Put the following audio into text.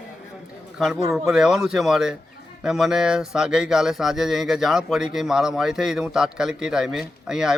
Khanpur road પર રહેવાનું છે મારે ને મને ગઈકાલે સાંજે જ અહીં જાણ પડી કે મારામારી થઈ, તો હું તાત્કાલિક તે ટાઈમે અહીંયા આવ્યો.